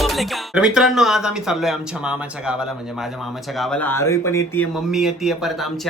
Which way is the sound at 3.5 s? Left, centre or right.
Centre.